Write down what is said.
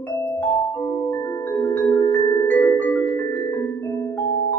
(no speech)